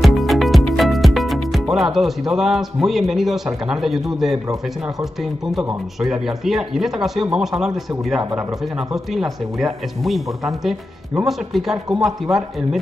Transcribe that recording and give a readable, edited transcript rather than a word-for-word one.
Hola a todos y todas, muy bienvenidos al canal de YouTube de professionalhosting.com. Soy David García y en esta ocasión vamos a hablar de seguridad. Para Professional Hosting la seguridad es muy importante y vamos a explicar cómo activar el